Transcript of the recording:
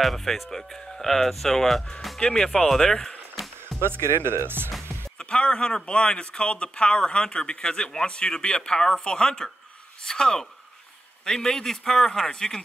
I have a Facebook. So give me a follow there. Let's get into this. The PowerHunter blind is called the PowerHunter because it wants you to be a powerful hunter. So they made these Power Hunters. You can